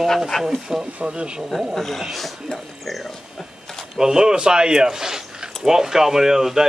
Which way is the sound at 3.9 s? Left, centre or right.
Right.